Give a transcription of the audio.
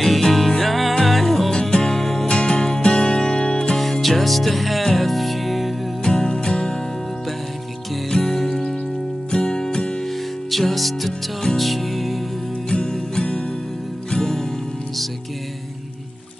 I hope just to have you back again, just to touch you once again.